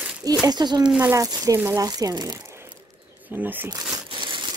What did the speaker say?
Y estos son de Malasia, miren. Son así.